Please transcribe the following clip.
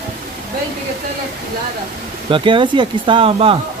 20 quetzales las piladas. Pero aquí a ver si aquí estaban, va.